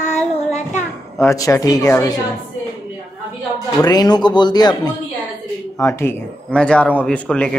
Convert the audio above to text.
लोला था। अच्छा ठीक है, अभी से वो रेनू को बोल दिया आपने? हाँ ठीक है, मैं जा रहा हूँ अभी उसको लेके।